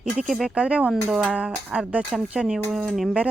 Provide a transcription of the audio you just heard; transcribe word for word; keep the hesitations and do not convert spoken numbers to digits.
ಇದಕ್ಕೆ ಬೇಕಾದರೆ ಒಂದು ಅರ್ಧ ಚಮಚ ನೀವು ನಿಂಬೆ.